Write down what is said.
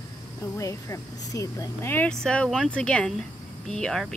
Away from the seedling there. So once again, BRB.